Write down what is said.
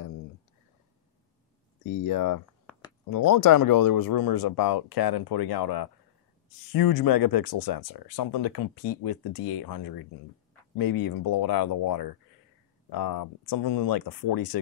And a long time ago, there was rumors about Canon putting out a huge megapixel sensor, something to compete with the D800 and maybe even blow it out of the water. Something like the 46